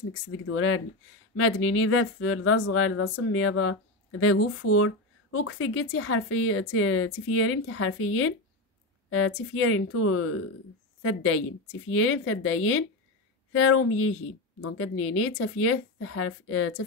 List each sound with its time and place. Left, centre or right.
0.1 s speech: left